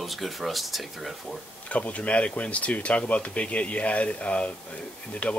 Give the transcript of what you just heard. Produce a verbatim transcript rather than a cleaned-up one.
It was good for us to take three out of four. A couple dramatic wins too. Talk about the big hit you had uh, in the double.